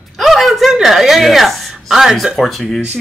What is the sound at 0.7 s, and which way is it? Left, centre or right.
A woman's voice, centre.